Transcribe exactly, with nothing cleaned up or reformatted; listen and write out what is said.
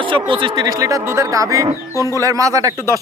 পঁচিশ তিরিশ লিটার দুধের গাভী কোনগুলোর মাজাটা একটু।